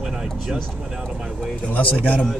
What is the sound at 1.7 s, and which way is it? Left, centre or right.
Speech, left.